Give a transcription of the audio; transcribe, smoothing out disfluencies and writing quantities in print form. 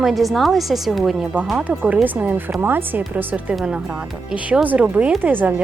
Ми дізналися сьогодні багато корисної інформації про сорти винограду і що зробити задля